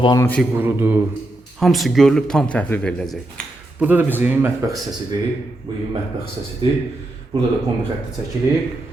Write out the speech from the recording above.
Tavanın fiqurudur. Hamısı görülüb tam təhvil veriləcək. Burada da bizim mətbəx hissəsidir. Bu evin mətbəx hissəsidir. Burada da kombi xətti çəkilib.